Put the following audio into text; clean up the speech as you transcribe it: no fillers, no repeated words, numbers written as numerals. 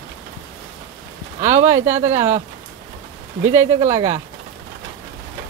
আও ভাই, তাড়াতাড়ি আহ, বিদায় তোকে লাগা।